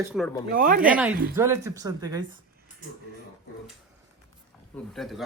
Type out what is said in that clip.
ನೋಡು ಮಮ್ಮಿ. ಏನ ಇದು? ಜೋಲೆ ಚಿಪ್ಸ್ ಅಂತೆ ಗೈಸ್.